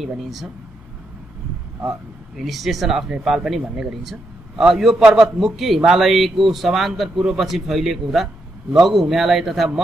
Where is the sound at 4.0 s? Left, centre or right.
Centre.